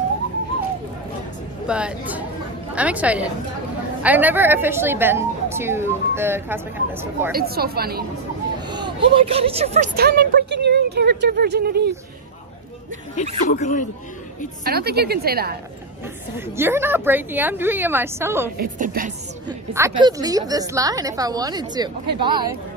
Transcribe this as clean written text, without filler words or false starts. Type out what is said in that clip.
But I'm excited. I've never officially been to the cosplay contest before. It's so funny. Oh my god, it's your first time. I'm breaking your in-character virginity. It's so good. I don't think you can say that. You're not breaking. I'm doing it myself. It's the best. I could leave this line if I wanted to. Okay, bye.